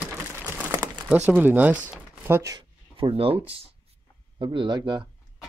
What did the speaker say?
That's a really nice touch for notes. I really like that.